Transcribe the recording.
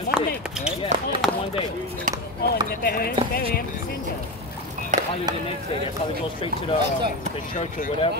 One day. Yeah, one day. Oh, and they bury him the same day. Probably the next day. They'll probably go straight to the church or whatever.